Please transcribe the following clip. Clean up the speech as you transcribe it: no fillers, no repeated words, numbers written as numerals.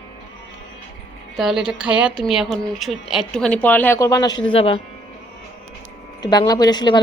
তাহলে এটা খাইয়া তুমি এখন একটুখানি পড়ালেখা করবা না শুধু যাবা? একটু বাংলা পড়ে শুলে ভালো।